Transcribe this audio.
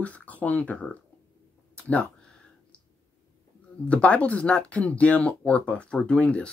Ruth clung to her. Now, the Bible does not condemn Orpah for doing this.